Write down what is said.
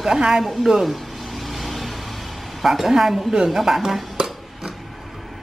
Cỡ 2 muỗng đường, khoảng cỡ 2 muỗng đường các bạn ha.